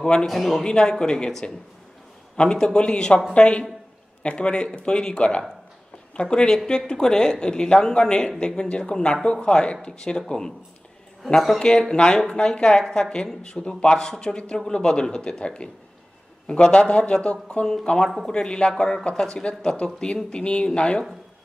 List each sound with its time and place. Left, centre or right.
0.0 s speech: left
0.3 s a man's voice: centre
0.7 s speech: centre
11.3 s a man's voice: centre
11.6 s speech: centre